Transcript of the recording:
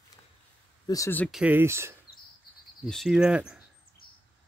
This is a case. You see that?